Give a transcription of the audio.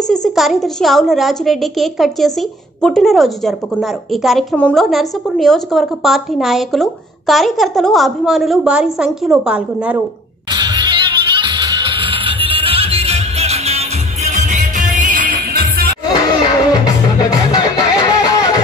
TPCC కార్యదర్శి ఆవుల Rajireddy cake cut చేసి పుట్టినరోజు జరుపుకున్నారు. ఈ కార్యక్రమంలో నర్సాపూర్ నియోజకవర్గ పార్టీ నాయకులు, కార్యకర్తలు, అభిమానులు భారీ సంఖ్యలో పాల్గొన్నారు.